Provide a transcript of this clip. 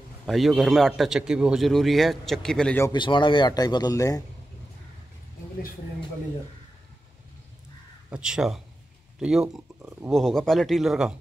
भाइयों घर में आटा चक्की भी बहुत ज़रूरी है, चक्की पे ले जाओ पिसवाना, वे आटा ही बदल दें। इंग्लिश फ्रेम का लेजर। अच्छा, तो ये वो होगा पहले टीलर का।